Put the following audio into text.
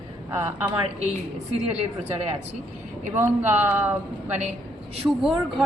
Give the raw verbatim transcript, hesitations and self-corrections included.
আমার এই সিরিয়ালের প্রচারে আছি এবং আহ, মানে শুভর ঘর।